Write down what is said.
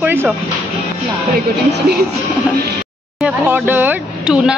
কৰিছ? Recording. I have ordered tuna.